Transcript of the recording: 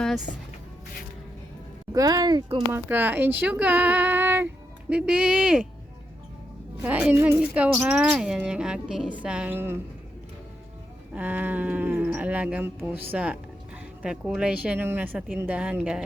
Sugar, kumakain. Sugar! Bibi! Kain lang ikaw ha. Yan yung aking isang alagang pusa. Kakulay siya nung nasa tindahan, guys.